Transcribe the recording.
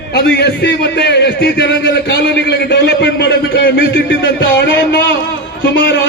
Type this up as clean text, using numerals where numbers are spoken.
ಅದು SC ಮತ್ತೆ ST ಜನಾಂಗದ ಕಾಲೋನಿಗಳಿಗೆ ಡೆವಲಪ್ಮೆಂಟ್ ಮಾಡೋದಕ್ಕೆ ಮೀಸಲಿಟ್ಟಿದ್ದಂತ ಹಣವನ್ನು ಸುಮಾರು.